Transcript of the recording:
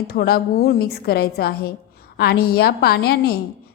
थोडा गूळ मिक्स करायचा आहे आणि या पाण्याने.